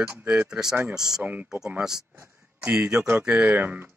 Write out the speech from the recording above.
de 3 años, son un poco más. Y yo creo que